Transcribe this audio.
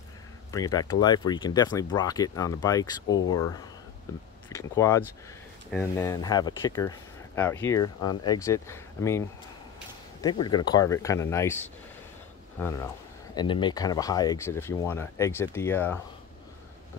Bring it back to life where you can definitely rock it on the bikes or the freaking quads, and then have a kicker out here on exit. I mean, I think we're going to carve it kind of nice. I don't know. And then make kind of a high exit if you want to exit the